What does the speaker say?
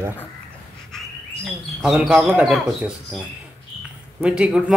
కదులు కాకుండా దగ్గరకు వచ్చేస్తుంది. మిట్టి గుడ్.